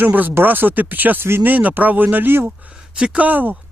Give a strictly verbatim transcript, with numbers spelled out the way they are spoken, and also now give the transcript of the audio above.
Розбрасувати під час війни направо і наліво. Цікаво.